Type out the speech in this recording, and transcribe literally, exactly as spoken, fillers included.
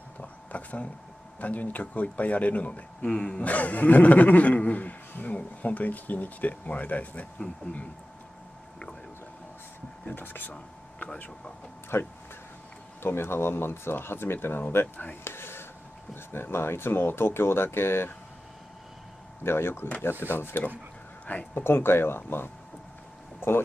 あとはたくさん単純に曲をいっぱいやれるので、うん。でも本当に聴きに来てもらいたいですね。うんうんうん。了解でございます。ではたすきさん、いかがでしょうか。はい。東名阪ワンマンツアー初めてなので、はい。そうですね。まあいつも東京だけではよくやってたんですけど、はい。今回はまあこの